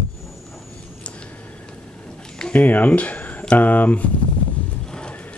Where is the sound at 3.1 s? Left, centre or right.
Left.